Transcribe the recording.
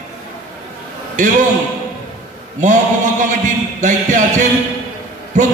এবং মহকুমা কমিটির দায়িত্বে আছেন।